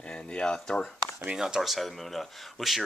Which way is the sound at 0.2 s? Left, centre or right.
Left.